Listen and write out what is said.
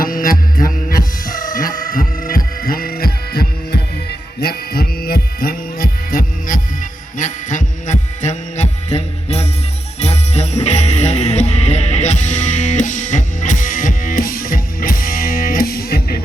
งัดทั้งงัดงัดทั้งงัดทั้งงัดทั้งงัดงัดทั้งงัดทั้งงัดทั้งงัดงัดทั้งงัดทั้งงัดทั้งงัดงัดทั้งงัดทั้งงัดทั้งงัดงัดทั้งงัดทั้งงัดทั้งงัดงัดทั้ง